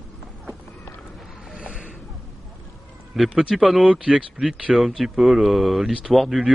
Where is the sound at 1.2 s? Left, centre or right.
Centre.